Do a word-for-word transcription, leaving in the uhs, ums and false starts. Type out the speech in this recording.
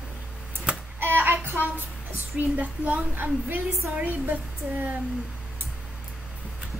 Uh, I can't stream that long. I'm really sorry, but um,